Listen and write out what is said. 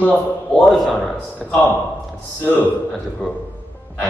Of all genres to come and serve and to grow.